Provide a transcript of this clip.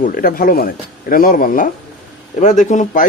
Gold, এটা ভালো মানের, এটা নর্মাল না। এবার দেখুন।